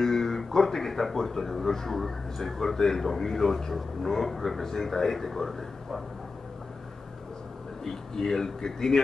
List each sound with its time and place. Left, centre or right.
0.0 s a man's voice: centre
7.8 s a man's voice: centre